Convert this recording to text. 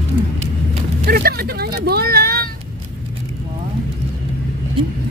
Terus tengah-tengahnya bolong.